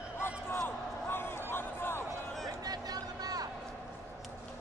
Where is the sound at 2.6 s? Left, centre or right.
Right.